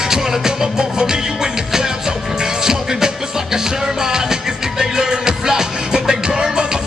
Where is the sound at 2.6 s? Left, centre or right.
Centre.